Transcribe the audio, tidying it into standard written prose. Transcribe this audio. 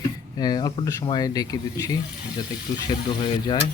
অল্প একটু সময় ঢেকে দিচ্ছি যাতে একটু সেদ্ধ হয়ে যায়।